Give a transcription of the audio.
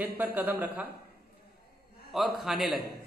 खेत पर कदम रखा और खाने लगे।